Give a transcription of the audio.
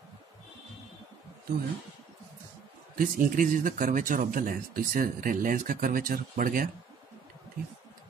तो है this increase the curvature of the lens, तो इससे लेंस का कर्वेचर बढ़ गया, ठीक।